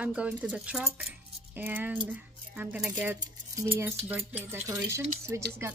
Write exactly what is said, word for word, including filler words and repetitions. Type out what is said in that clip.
I'm going to the truck and I'm gonna get Mia's birthday decorations. We just got